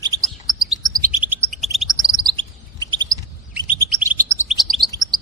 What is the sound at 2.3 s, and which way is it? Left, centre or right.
Chirp, centre.